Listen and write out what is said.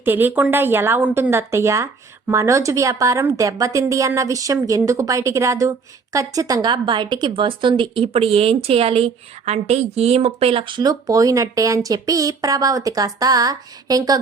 తెలియకుండా ఎలా ఉంటుంది అత్తయ్య? మనోజ్ వ్యాపారం దెబ్బతింది అన్న విషయం ఎందుకు బయటికి రాదు? ఖచ్చితంగా బయటికి వస్తుంది. ఇప్పుడు ఏం చేయాలి అంటే ఈ 30 లక్షలు పోయినట్టే అని చెప్పి ప్రభావతి కాస్త ఇంకా.